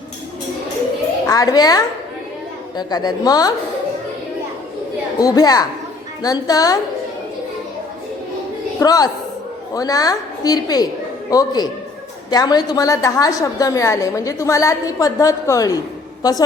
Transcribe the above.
आडव्या एखाद्यात, मग उभ्या, नंतर क्रॉस, हो ना, तिरपे. ओके. त्यामुळे तुम्हाला 10 शब्द मिळाले, म्हणजे तुम्हाला ती पद्धत कळली. कसं?